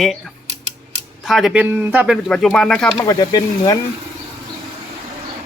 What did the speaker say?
ถ้าเป็นปัจจุบันนะครับ มันก็จะเป็นเหมือน